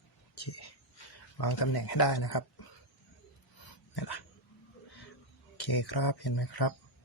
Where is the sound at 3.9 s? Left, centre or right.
Left.